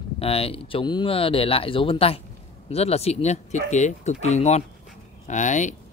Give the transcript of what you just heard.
Đấy, chống để lại dấu vân tay, rất là xịn nhé, thiết kế cực kỳ ngon. Đấy.